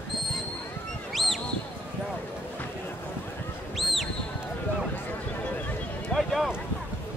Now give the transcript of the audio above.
Lie down.